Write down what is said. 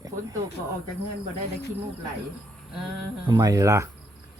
ฝนตกก็ออกจากเฮือนบ่ได้ได้ขี้มูกไหล ทำไมล่ะ?